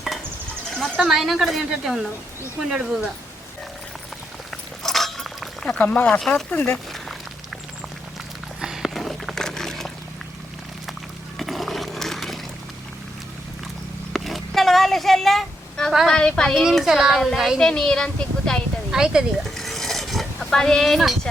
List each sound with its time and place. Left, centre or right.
0.8 s a child's voice: centre
4.5 s a sound: centre
5.7 s speech: left
6.1 s speech: centre
8.6 s a sound: centre
11.3 s a sound: centre
14.1 s a sound: centre
16.0 s a woman's voice: centre
16.8 s a child's voice: centre
17.6 s speech: centre
18.9 s speech: centre
19.5 s stir: centre